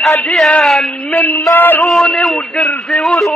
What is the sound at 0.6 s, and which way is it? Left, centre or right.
Speech, centre.